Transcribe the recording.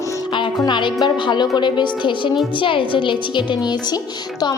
আর এখন আরেকবার ভালো করে বেশ থেসে নিচ্ছি। আর এই যে লেচি কেটে নিয়েছি। তো।